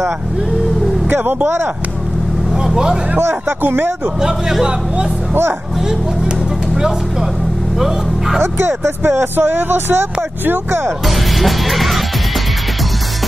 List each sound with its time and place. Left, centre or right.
1.1 s speech: right
2.5 s vehicle: centre
3.2 s speech: right
3.6 s speech: right
4.2 s speech: centre
6.7 s speech: centre
8.4 s speech: right
9.2 s speech: right
11.1 s music: centre